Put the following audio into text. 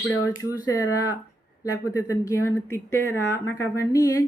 ఇప్పుడు ఎవరు చూసారా, లేకపోతే ఇతనికి ఏమైనా తిట్టారా, నాకు అవన్నీ ఏం.